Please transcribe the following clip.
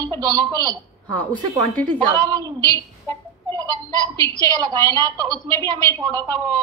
पे दोनों को लगा। हाँ, उससे क्वांटिटी और हम लगाए ना, पीछे लगाए ना, तो उसमें भी हमें थोड़ा सा वो।